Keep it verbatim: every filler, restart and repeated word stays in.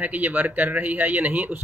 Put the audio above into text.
है कि ये वर्क कर रही है या नहीं। उस।